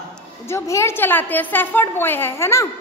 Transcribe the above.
जो भेड़ चलाते हैं, शेफर्ड बॉय है, है ना।